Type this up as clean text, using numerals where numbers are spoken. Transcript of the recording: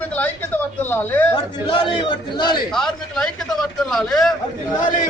కార్మికుల ఐక్యత వర్ధిల్లాలి. వర్ధిల్లాలి, వర్ధిల్లాలి. కార్మికుల ఐక్యత వర్ధిల్లాలి. వర్ధిల్లాలి.